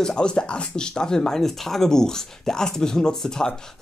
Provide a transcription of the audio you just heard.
Aus der ersten Staffel meines Tagebuchs, der erste bis 100. Tag.